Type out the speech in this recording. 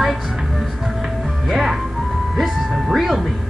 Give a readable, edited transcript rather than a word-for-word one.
Yeah, this is the real me.